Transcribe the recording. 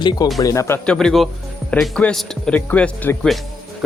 ಹೋಗ್ಬೇಡಿ. ನಾ ಪ್ರತಿಯೊಬ್ಬರಿಗೂ request, request, request.